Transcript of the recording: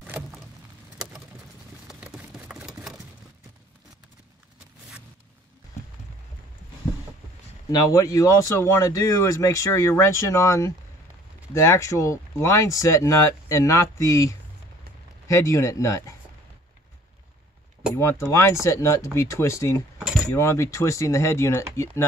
Now what you also want to do is make sure you're wrenching on the actual line set nut and not the head unit nut. You want the line set nut to be twisting. You don't want to be twisting the head unit nut.